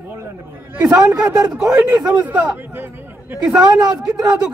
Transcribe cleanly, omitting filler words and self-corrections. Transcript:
किसान का दर्द कोई नहीं समझता। किसान आज कितना दुख।